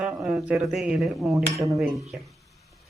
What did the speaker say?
ചെറുതീയിൽ മൂടിയിട്ടൊന്ന് വേവിക്കാം.